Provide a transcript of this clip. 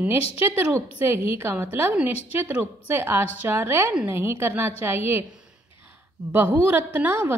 निश्चित रूप से ही का मतलब निश्चित रूप से आश्चर्य नहीं करना चाहिए। बहुरत्ना।